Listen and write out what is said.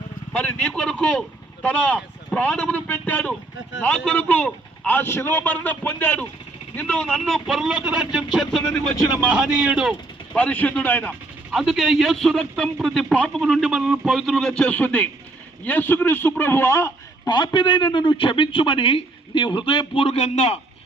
మరి నీ కొరకు తన ప్రాణమును పెట్టాడు, నా కొరకు ఆ శిలువ మరణం పొందాడు, నిన్ను నన్ను పరలోక రాజ్యం చేర్చడానికి వచ్చిన మహనీయుడు, పరిశుద్ధుడు ఆయన. అందుకే యేసు రక్తం ప్రతి పాపము నుండి మనల్ని పవిత్రులుగా చేస్తుంది. యేసుక్రీస్తు ప్రభువా, పాపినైన నన్ను క్షమించుమని నీ హృదయపూర్వకంగా.